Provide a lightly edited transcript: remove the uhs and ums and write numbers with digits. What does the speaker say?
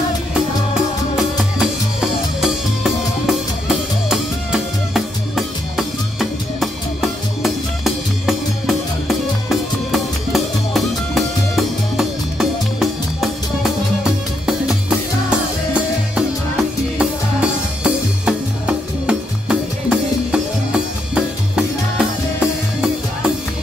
(no speech)